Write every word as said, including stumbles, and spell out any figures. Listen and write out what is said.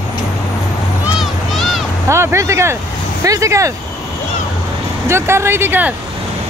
हाँ फिर से कर, फिर से कर, जो कर रही थी कर।